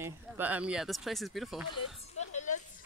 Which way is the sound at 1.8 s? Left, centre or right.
Centre.